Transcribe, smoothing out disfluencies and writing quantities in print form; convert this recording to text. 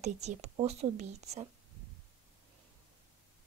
Тип ос убийца.